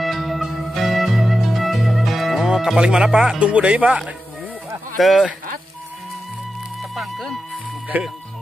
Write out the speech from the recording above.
Oh, kapalih mana, Pak? Tunggu deui, Pak. Teu. Tepangkeun.